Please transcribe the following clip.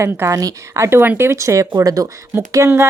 కానీ అటువంటివి చేయకూడదు. ముఖ్యంగా.